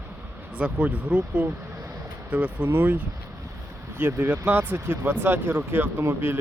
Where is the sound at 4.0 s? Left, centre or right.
Right.